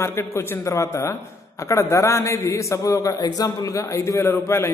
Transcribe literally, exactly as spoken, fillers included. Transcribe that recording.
మార్కెట్కి వచ్చిన తర్వాత అక్కడ ధర అనేది సపోజ్ ఒక ఎగ్జాంపుల్గా ఐదు వేల రూపాయలు.